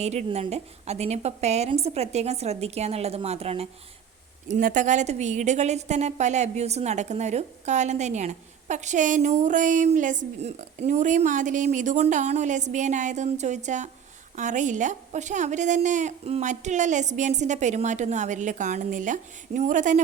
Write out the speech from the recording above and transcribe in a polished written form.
നേരിടുന്നുണ്ട്. അതിനിപ്പോൾ പേരൻസ് പ്രത്യേകം ശ്രദ്ധിക്കുക എന്നുള്ളത് മാത്രമാണ്. ഇന്നത്തെ കാലത്ത് വീടുകളിൽ തന്നെ പല അബ്യൂസും നടക്കുന്ന ഒരു കാലം തന്നെയാണ്. പക്ഷേ നൂറയും ആദിലയും ഇതുകൊണ്ടാണോ ലെസ്ബിയൻ ആയതെന്ന് ചോദിച്ചാൽ അറിയില്ല. പക്ഷേ അവർ തന്നെ മറ്റുള്ള ലെസ്ബിയൻസിന്റെ പെരുമാറ്റമൊന്നും അവരിൽ കാണുന്നില്ല. നൂറ തന്നെ.